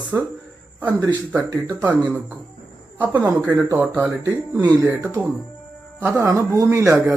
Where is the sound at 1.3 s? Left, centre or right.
Right.